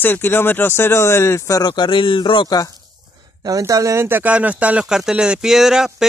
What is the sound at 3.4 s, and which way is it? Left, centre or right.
Speech, right.